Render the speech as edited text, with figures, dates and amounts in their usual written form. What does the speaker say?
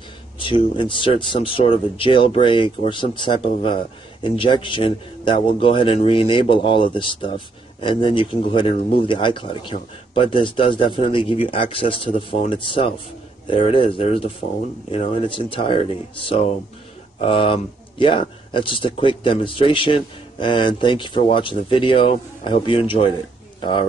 To insert some sort of a jailbreak or some type of injection that will go ahead and re-enable all of this stuff, and then you can go ahead and remove the iCloud account. But this does definitely give you access to the phone itself. There it is. There's the phone, in its entirety. So, yeah, that's just a quick demonstration, and thank you for watching the video. I hope you enjoyed it. All right.